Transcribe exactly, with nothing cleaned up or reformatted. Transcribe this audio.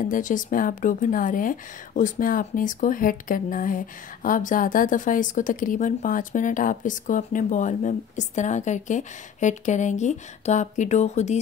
अंदर जिसमें आप डो बना रहे हैं उसमें आपने इसको हिट करना है। आप ज़्यादा दफ़ा इसको तकरीबन पाँच मिनट आप इसको अपने बॉल में इस तरह करके हिट करेंगी तो आपकी डो खुद ही।